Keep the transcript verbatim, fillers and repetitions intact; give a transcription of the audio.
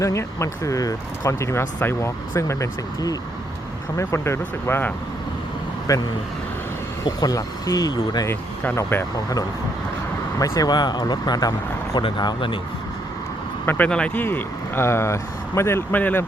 รื่องนี้มันคือ continuous sidewalk ซึ่งมันเป็นสิ่งที่ ทำให้คนเดินรู้สึกว่า เป็น บุคคลหลักที่อยู่ในการออกแบบของถนน ไม่ใช่ว่าเอารถมาดำคนเดินเท้านั่นเอง มันเป็นอะไรที่เอ่อไม่ได้ไม่ได้เริ่ม